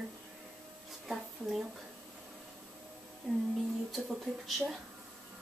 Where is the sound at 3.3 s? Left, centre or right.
Centre.